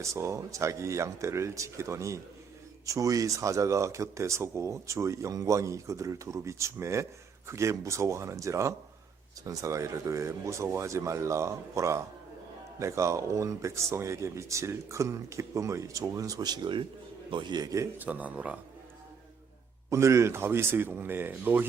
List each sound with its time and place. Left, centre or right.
0.0 s speech: right
17.6 s speech: right
17.9 s speech: right
19.9 s speech: right